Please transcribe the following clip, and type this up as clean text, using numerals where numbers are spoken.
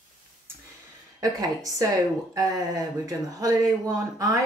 Okay, so we've done the holiday one. I